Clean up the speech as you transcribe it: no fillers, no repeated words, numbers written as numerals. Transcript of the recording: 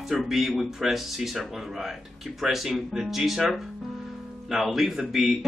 After B, we press C sharp on the right. Keep pressing the G sharp. Now leave the B.